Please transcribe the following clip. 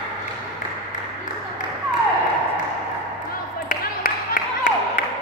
Vamos fuerte, vamos, vamos, vamos.